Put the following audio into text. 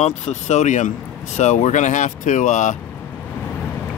Lumps of sodium. So we're going to have to